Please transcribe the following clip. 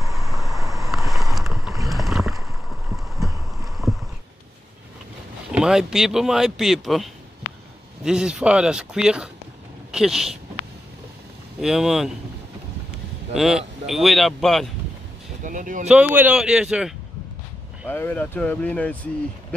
My people, my people, this is Father's Quick Catch. Yeah, man. Weather bad. So the weather out there, sir? My weather terrible, you know, you see.